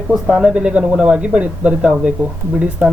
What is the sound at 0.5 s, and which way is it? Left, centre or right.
Speech, centre.